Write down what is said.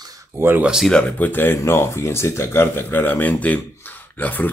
O algo así. La respuesta es no. Fíjense esta carta claramente, la